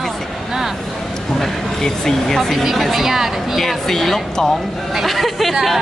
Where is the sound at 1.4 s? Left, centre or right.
Centre.